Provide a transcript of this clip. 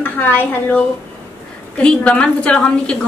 Hi hello. ठीक बा, मान के चलो हमनी के।